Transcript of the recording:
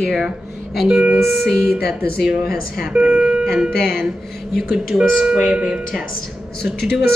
Here, and you will see that the zero has happened. And then you could do a square wave test. So to do a